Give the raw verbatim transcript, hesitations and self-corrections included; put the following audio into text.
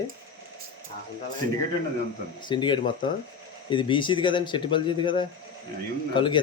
Syndicate అండి అది అంతా. సిండికేట్ మొత్తం. ఇది బీసీది కదండి, శెట్టిబలిజది కదా. అయి ఉంది. కలుగు.